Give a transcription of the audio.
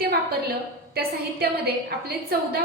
वापरलं, त्या साहित्यामध्ये आपले 14.